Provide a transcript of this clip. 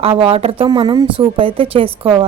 ఆ వాటర్తో మనం సూప్ అయితే చేసుకోవాలి.